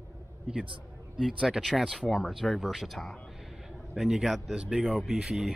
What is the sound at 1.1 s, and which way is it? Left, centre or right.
Speech, centre.